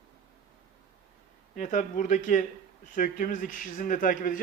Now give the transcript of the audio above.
Yine tabi buradaki söktüğümüz dikiş izini de takip edeceğiz.